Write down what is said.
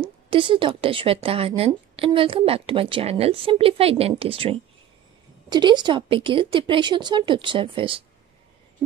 This is Dr. Shweta Anand and welcome back to my channel Simplified Dentistry. Today's topic is depressions on tooth surface.